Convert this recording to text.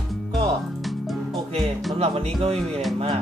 ก็ โอเคสำหรับวันนี้ก็ไม่มีอะไรมาก